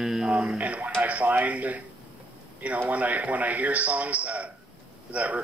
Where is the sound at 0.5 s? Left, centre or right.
Right.